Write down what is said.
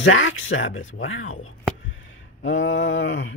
Zakk Sabbath, wow.